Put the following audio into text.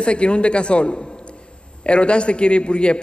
Θα κινούνται καθόλου. Ερωτάστε, κύριε Υπουργέ,